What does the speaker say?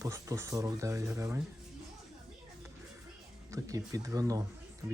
По 149 гривень. Такі під вино.